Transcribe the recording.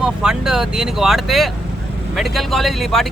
Fund దీనికి వాడితే medical కాలేజీలు ఈ పాటికి.